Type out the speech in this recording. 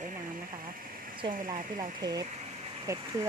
ด้วยน้ำนะคะ ช่วงเวลาที่เรา test เครื่อง